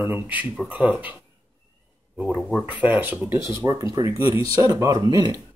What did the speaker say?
Of them cheaper cups, it would have worked faster, but this is working pretty good. He said about a minute.